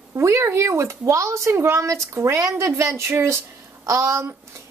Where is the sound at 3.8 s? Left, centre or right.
Right.